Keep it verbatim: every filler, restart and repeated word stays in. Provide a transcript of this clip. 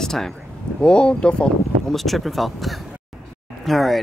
Time. Oh, don't fall. Almost tripped and fell. Alright.